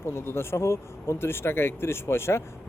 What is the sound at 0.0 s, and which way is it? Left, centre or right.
Speech, left.